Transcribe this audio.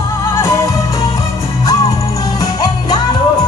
And I